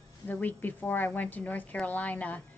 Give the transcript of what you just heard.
The week before I went to North Carolina.